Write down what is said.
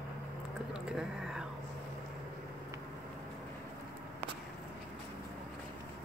Good girl.